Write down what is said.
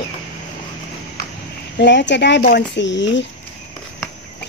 แล้วจะได้บอนสี